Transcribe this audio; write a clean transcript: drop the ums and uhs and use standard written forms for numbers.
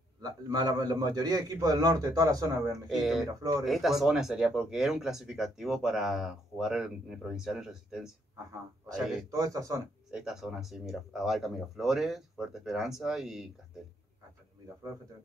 La mayoría de equipos del norte, toda la zona, Bermejito, Miraflores. Esta zona sería porque era un clasificativo para jugar en el provincial en Resistencia. Ajá, o sea que toda esta zona. Esta zona, sí, abarca Miraflores, Fuerte Esperanza y Castel. Miraflores, Fuerte.